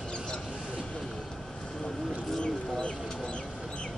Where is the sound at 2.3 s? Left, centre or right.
Left.